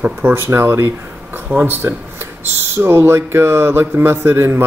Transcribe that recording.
Proportionality constant. So like the method in